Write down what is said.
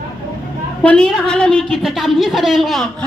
วันนี้นะคะเรามีกิจกรรมที่แสดงออกค่ะ